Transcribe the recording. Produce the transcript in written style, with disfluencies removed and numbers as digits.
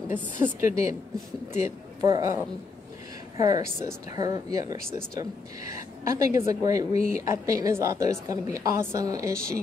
The sister did for her sister, her younger sister. I think it's a great read. I think this author is going to be awesome, and she